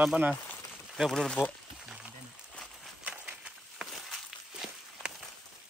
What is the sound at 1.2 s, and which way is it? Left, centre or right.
Speech, centre.